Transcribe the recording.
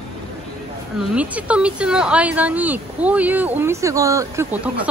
道と道の間にこういうお店が結構たくさ